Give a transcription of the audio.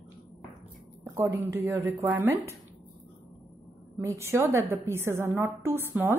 According to your requirement, make sure that the pieces are not too small.